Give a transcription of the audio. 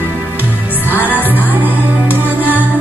さらされ。